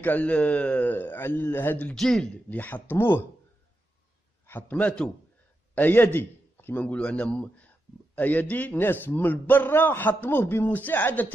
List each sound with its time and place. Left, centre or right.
0.0 s speech: left
0.8 s speech: left
2.0 s a man's voice: centre
2.5 s speech: left
4.5 s a man's voice: left
6.8 s speech: left